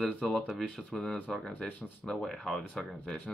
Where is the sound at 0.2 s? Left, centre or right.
Centre.